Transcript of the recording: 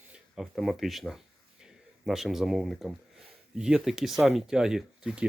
Автоматична нашим замовникам. Є такі самі тяги, тільки.